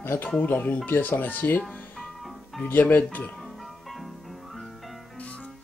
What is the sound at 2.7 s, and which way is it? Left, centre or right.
Speech, left.